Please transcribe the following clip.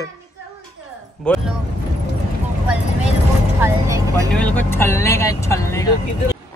बोल. पनवेल को छलने का, छलने का.